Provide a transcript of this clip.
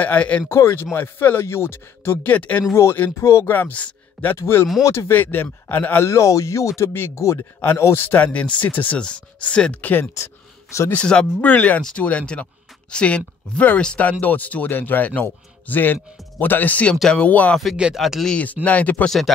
I encourage my fellow youth to get enrolled in programs that will motivate them and allow you to be good and outstanding citizens, said Kent. So this is a brilliant student, you know, saying very standout student right now, saying, but at the same time, we want to get at least 90% of